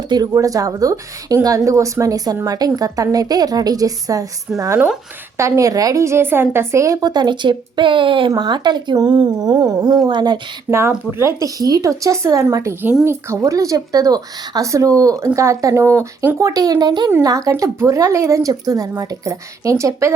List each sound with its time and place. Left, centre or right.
0.3 s speech: right
7.1 s speech: right
8.4 s speech: right
10.7 s speech: right
16.5 s speech: right
17.2 s speech: right